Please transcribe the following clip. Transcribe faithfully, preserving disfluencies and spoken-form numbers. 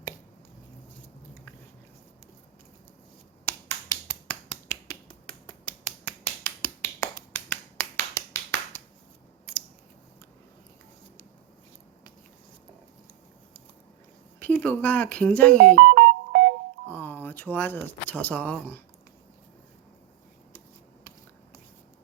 피부가 굉장히 어, 좋아져서.